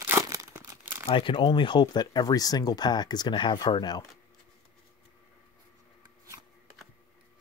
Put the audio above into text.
I can only hope that every single pack is going to have her now.